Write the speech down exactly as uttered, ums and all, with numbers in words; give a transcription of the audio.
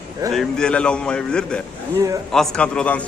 He? M D L L olmayabilir de. Niye ya? Az kadrodan.